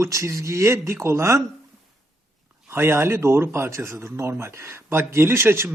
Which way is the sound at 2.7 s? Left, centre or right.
Right.